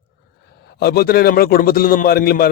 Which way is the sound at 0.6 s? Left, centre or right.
Left.